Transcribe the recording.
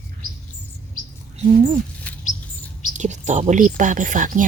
เก็บสตรอเบอรี่ป่าไปฝากย่า